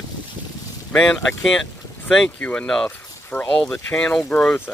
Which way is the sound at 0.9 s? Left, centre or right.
Centre.